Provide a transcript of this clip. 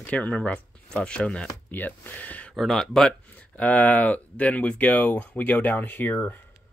I can't remember if I've shown that yet or not. But then we go down here.